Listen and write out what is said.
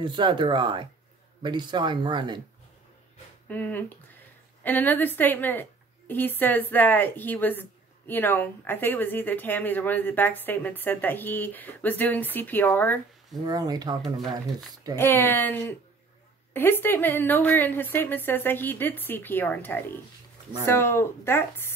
His other eye. But he saw him running. Mm-hmm. In another statement, he says that he was, you know, I think it was either Tammy's or one of the back statements said that he was doing CPR. We're only talking about his statement. And his statement, and nowhere in his statement says that he did CPR on Teddy. Right. So that's